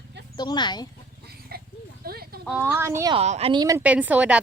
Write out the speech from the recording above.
ตรงไหน อ๋อ อันนี้เหรอ อันนี้มันเป็นโซดา